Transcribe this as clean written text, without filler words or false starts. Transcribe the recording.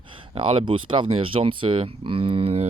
Ale był sprawny, jeżdżący.